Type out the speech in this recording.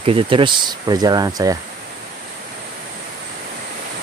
Ikuti terus perjalanan saya.